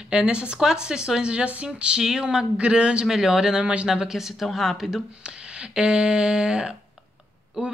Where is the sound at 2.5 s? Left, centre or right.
Right.